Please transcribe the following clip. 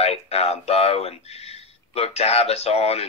Bo, and look, to have us on.